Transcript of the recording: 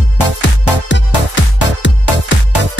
(no speech)